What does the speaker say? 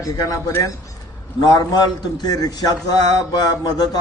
ठिकाणापर्यंत नॉर्मल तुमचे रिक्षाचा मदत.